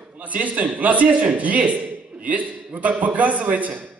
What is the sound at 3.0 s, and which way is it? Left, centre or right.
Speech, right.